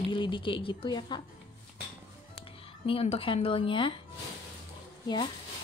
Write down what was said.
Lidi kayak gitu ya kak. Ini untuk handle-nya ya.